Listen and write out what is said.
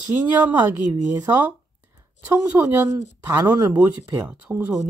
기념하기 위해서 청소년 단원을 모집해요.